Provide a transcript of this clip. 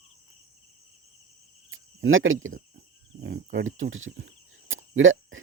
എന്നെ കടിക്കരുത്, കടിച്ചു പിടിച്ച് വിട.